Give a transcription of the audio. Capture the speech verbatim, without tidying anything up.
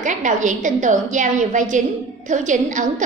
Các đạo diễn tin tưởng giao nhiều vai chính. Thứ chín ấn tượng.